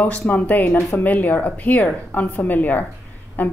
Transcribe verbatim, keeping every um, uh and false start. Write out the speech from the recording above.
Most mundane and familiar appear unfamiliar, and.